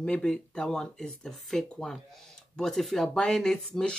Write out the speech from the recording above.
Maybe that one is the fake one. But if you are buying it, make